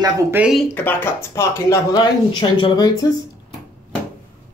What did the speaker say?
Level B, go back up to parking level A and change elevators.